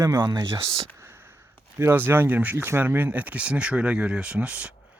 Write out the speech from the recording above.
Mi anlayacağız? Biraz yan girmiş. İlk merminin etkisini şöyle görüyorsunuz.